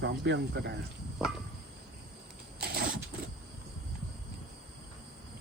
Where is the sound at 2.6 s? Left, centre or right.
Right.